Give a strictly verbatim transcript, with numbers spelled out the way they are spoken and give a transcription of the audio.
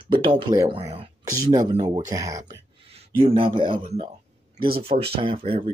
But don't play around, 'cause you never know what can happen. You never, ever know. There's a first time for everything.